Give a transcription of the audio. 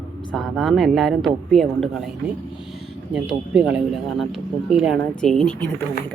സാധാരണ എല്ലാവരും തൊപ്പിയാണ് കൊണ്ട് കളയുന്നത്. ഞാൻ തൊപ്പി കളയൂല, കാരണം തൊപ്പിയിലാണ് ആ ചെയിൻ ഇങ്ങനെ തൂങ്ങി.